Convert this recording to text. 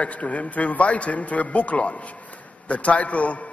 Next to him to invite him to a book launch. The title,